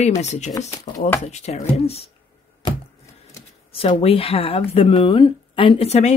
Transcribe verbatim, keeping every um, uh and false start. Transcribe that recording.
Three messages for all Sagittarians. So we have the moon, and it's amazing.